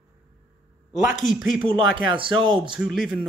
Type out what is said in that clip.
Lucky people like ourselves who live in